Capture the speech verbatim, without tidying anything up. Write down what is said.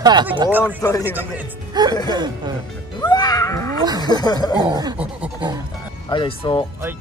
本当に。はい、じゃあ一走。はい。